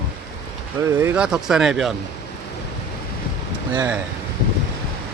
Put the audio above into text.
그리고 여기가 덕산해변. 네.